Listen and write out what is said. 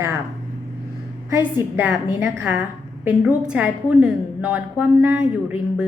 าบ ไพ่10ดาบนี้นะคะ เป็นรูปชายผู้หนึ่งนอนคว่ำหน้าอยู่ริมบึง